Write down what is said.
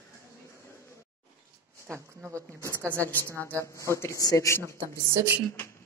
Так, ну вот мне подсказали, что надо от ресепшена, вот там ресепшн.